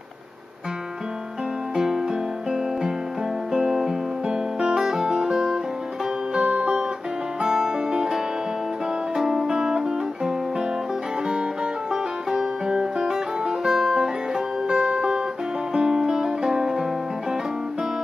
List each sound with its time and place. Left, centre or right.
1.8 s music: centre
6.3 s music: right